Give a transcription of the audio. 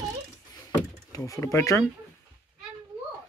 Door for the bedroom. And what?